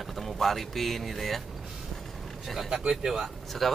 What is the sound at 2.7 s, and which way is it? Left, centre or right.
Speech, centre.